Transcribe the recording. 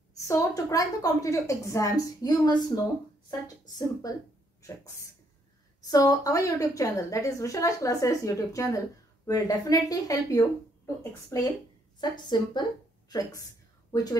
So to crack the competitive exams, you must know such simple tricks. So our YouTube channel, that is Vrisharaj Classes YouTube channel, will definitely help you to explain such simple tricks, which will